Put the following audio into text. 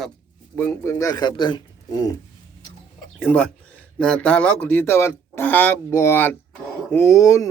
เบิ่งได้ครับเด้อ เห็นบ่ หน้าตาเราก็ดีแต่ว่าตาบอด หู